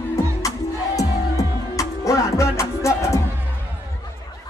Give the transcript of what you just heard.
Hold on, Brandon, stop that.